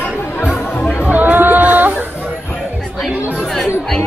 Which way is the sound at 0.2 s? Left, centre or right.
Left.